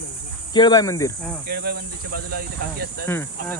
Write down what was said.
केळबाई मंदिर. केळबाई मंदिरच्या बाजूला इथे काकी असतात. आपल्या.